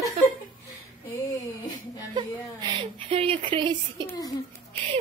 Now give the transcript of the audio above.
Eh, ano yan? Are you crazy?